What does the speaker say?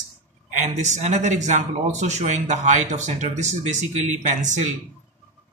And this another example also showing the height of center. This is basically pencil.